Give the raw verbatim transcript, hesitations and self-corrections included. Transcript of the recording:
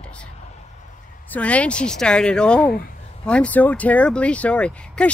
So then she started, oh, I'm so terribly sorry. 'Cause